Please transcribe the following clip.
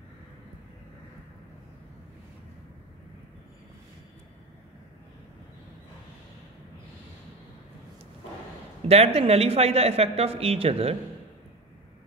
That they nullify the effect of each other.